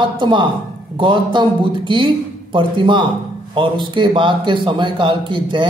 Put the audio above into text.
महात्मा गौतम बुद्ध की प्रतिमा और उसके बाद के समय काल की।